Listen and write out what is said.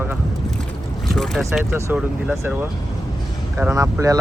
बघा, छोट्या साईजचा सोडून दिला सर्व, कारण आपल्याला.